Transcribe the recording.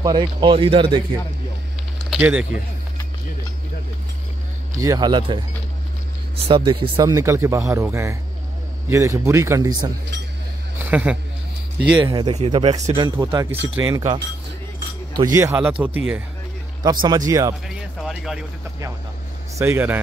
पर एक और इधर देखिए, ये देखिए, ये हालत है। सब देखिए, सब निकल के बाहर हो गए हैं। ये देखिए बुरी कंडीशन। ये है देखिए, जब एक्सीडेंट होता है किसी ट्रेन का तो ये हालत होती है। तो आप समझिए, आप अगर ये सवारी गाड़ी होती तब क्या होता। सही कह रहे हैं।